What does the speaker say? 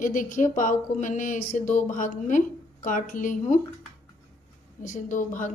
ये देखिए पाव को मैंने इसे दो भाग में काट ली हूँ, इसे दो भाग।